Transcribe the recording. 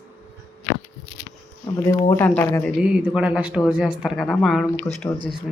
అదే ఓటు అంటారు కదా, ఇది కూడా ఇలా స్టోర్ చేస్తారు కదా, మామిడి ముక్కలు స్టోర్ చేసిన.